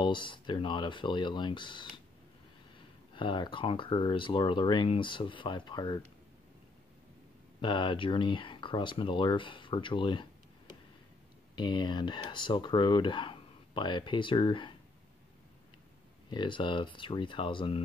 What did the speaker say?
They're not affiliate links. Conqueror's Lord of the Rings, a 5-part journey across Middle-earth virtually. And Silk Road by Pacer is a 3,000.